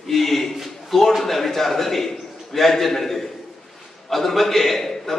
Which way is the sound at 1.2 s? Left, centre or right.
Centre.